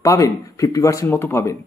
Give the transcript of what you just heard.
পাবেন, 50% মতো পাবেন।